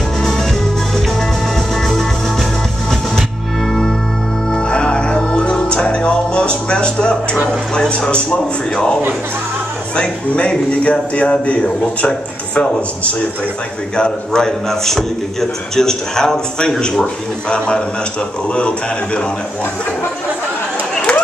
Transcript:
Now I had a little tiny almost messed up trying to play it so slow for y'all, but I think maybe you got the idea. We'll check with the fellas and see if they think we got it right enough so you could get the gist of how the fingers work, even if I might have messed up a little tiny bit on that one chord.